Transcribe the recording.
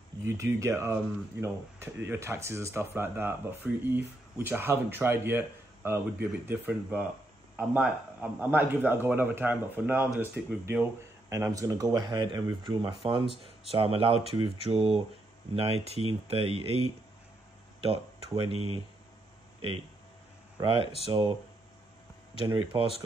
You do get, you know, your taxes and stuff like that. But through ETH, which I haven't tried yet, would be a bit different. But I might give that a go another time. But for now, I'm going to stick with Deel, and I'm just going to go ahead and withdraw my funds. So I'm allowed to withdraw 1938.28, right? So generate passcode.